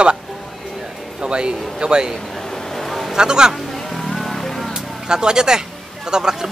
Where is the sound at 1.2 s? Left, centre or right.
Right.